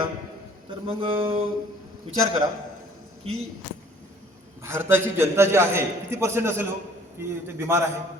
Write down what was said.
तर मग विचार करा की भारताची जनता जी आहे, किती पर्सेंट असेल हो की ते बिमार आहे?